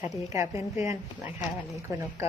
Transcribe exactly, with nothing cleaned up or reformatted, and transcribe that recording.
สวัสดีค่ะเพื่อนๆนะคะ วันนี้คุณนกก็